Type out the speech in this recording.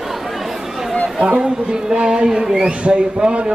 أعوذ بالله من الشيطان.